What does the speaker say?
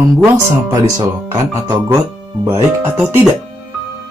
Membuang sampah di selokan atau got baik atau tidak?